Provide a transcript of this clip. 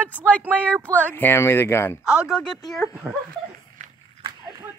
Much like my earplugs. Hand me the gun. I'll go get the earplugs. I put